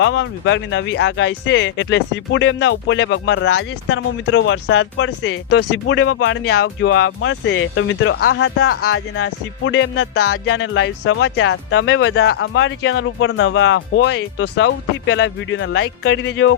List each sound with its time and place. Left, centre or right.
0.0 s speech: left
10.3 s speech: left